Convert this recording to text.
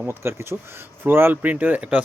চমৎকার কিছু ফ্লোরাল প্রিন্টের একটা।